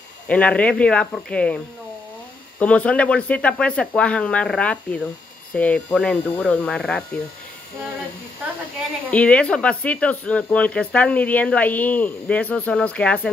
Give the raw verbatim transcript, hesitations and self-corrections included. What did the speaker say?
En la refri va porque No. como son de bolsita, pues se cuajan más rápido, se ponen duros más rápido. Pero lo chistoso que vienen. Y de esos vasitos con el que estás midiendo ahí, de esos son los que hacen.